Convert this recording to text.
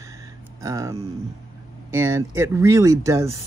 And it really does